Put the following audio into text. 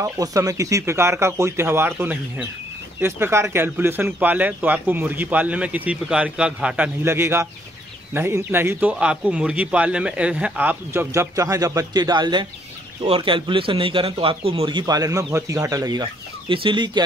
उस समय किसी प्रकार का कोई त्यौहार तो नहीं है। इस प्रकार कैलकुलेशन पालें तो आपको मुर्गी पालने में किसी प्रकार का घाटा नहीं लगेगा। नहीं तो आपको मुर्गी पालने में आप जब चाहें जब बच्चे डाल दें तो और कैलकुलेशन नहीं करें तो आपको मुर्गी पालन में बहुत ही घाटा लगेगा। इसीलिए।